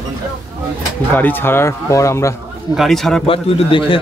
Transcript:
গাড়ি ছাড়ার পর আমরা গাড়ি ছাড়ার পর তুই একটু দেখে।